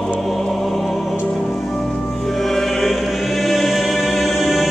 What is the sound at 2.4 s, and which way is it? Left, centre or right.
Music, centre.